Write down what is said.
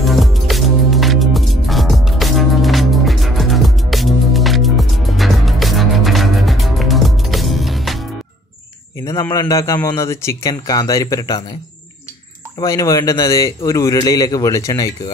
ഇന്ന് നമ്മൾ ഉണ്ടാക്കാൻ പോകുന്നത് ചിക്കൻ കാന്താരി പുരട്ടാണ്. അപ്പോൾ അതിന് വേണ്ടുന്നത് ഒരു ഉരുളിയിലേക്ക് വെളിച്ചെണ്ണ ഒഴിക്കുക.